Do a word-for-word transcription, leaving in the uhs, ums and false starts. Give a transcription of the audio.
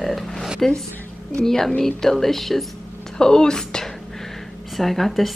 This yummy, delicious toast. So I got this.